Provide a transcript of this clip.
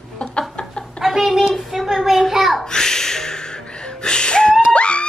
I mean super wing help.